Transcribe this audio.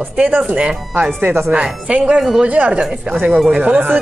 ステータスね。はい、ステータスね。はい、1550あるじゃないですか。 1550。この数。